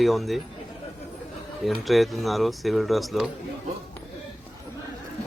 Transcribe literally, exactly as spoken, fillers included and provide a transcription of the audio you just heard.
ఉంది. ఎంట్రీ అవుతున్నారు civil dress లో.